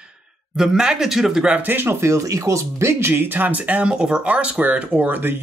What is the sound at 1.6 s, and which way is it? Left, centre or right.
Speech, right.